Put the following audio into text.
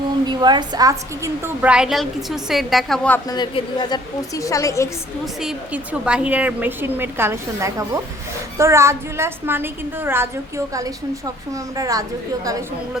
Viewers, আজকে কিন্তু bridal কিছু সেট দেখাবো আপনাদেরকে। 2025 সালে এক্সক্লুসিভ কিছু বাহিরের machine made collection দেখাবো। তো রাজ জুয়েলার্স মানে কিন্তু রাজকীয় কালেকশন, সবসময় আমরা রাজকীয় কালেকশনগুলো।